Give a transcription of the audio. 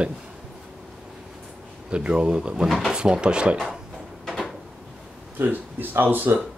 The drawer got one small torchlight. So it's ulcer.